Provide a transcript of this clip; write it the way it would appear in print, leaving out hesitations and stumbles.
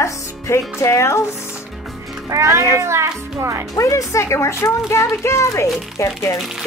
Pigtails. We're on our last one. Wait a second, we're showing Gabby Gabby. Gabby Gabby.